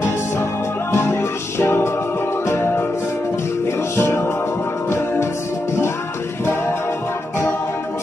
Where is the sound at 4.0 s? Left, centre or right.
Left.